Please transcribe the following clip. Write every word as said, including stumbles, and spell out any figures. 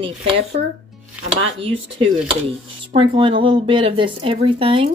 Pepper. I might use two of each. Sprinkle in a little bit of this everything.